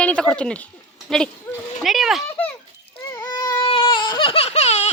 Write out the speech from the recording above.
ಎಣ್ಣೆ ತಗೊಡ್ತೀನಿ, ನಡಿ ನಡಿ ನಡಿಯವ.